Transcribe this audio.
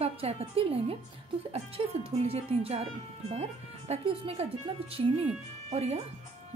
आप चाय पत्ती लेंगे तो उसे अच्छे से धुल लीजिए 3-4 बार, ताकि उसमें का जितना भी चीनी और या।